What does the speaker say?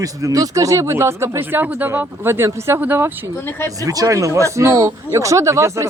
То скажи, будь ласка, присягу давав? Вадим, присягу давав чи ні? То нехай приходить до Звичайно, у вас вас Ну, якщо давав Я зараз